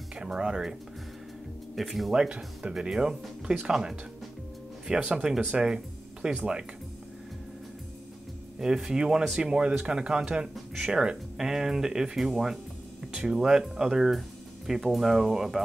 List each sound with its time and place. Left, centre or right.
0.1 s speech: centre
1.8 s speech: centre
2.1 s speech: centre
8.5 s speech: centre
10.5 s speech: centre
10.9 s speech: centre